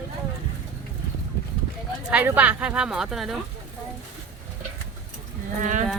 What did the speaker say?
ใครดูป่ะใครพาหมอตัวนั้นดู อันนี้ก็